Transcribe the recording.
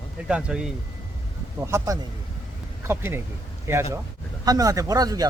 일단 저희 또 핫바 내기, 커피 내기 해야죠. 한 명한테 몰아주기.